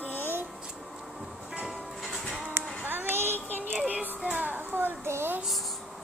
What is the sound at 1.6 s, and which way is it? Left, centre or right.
Music, centre.